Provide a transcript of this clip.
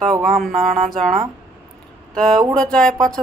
होगा हमने आणा जाणा। तो उड़ै जाए पाछे।